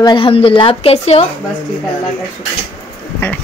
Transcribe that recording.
अल्हम्दुलिल्लाह, आप कैसे हो? बस ठीक, अल्लाह का शुक्र।